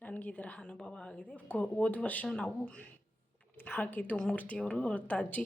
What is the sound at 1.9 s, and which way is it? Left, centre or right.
Speech, left.